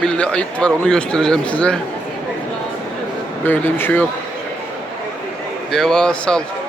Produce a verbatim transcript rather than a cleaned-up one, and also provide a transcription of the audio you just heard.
It var, onu göstereceğim size. Böyle bir şey yok. Devasal.